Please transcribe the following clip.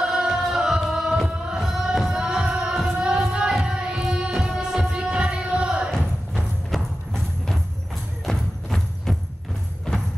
Moja, idi si pri kraju.